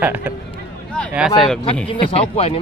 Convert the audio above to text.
ไปหาใส่บักมี่ กินแต่เฉาก๊วยนี่